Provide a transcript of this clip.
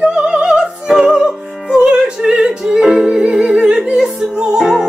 Fulgidis.